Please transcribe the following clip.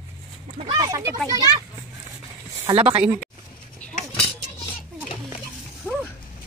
Hala ba kain?